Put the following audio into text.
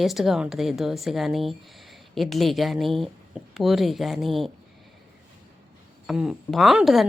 టేస్ట్గా ఉంటుంది. దోశ కానీ, ఇడ్లీ కానీ, పూరి కానీ బాగుంటుంది.